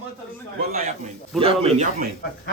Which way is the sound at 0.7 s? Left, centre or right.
Right.